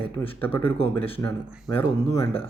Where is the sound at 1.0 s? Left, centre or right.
Left.